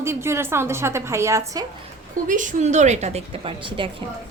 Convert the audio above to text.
দীপ jewellers আমাদের সাথে ভাইয়া আছে। খুবই সুন্দর এটা দেখতে পাচ্ছি, দেখেন।